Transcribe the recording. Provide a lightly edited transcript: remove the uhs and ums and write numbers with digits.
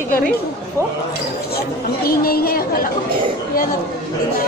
Garin po. Ang ingay nga, akala ko. Yan.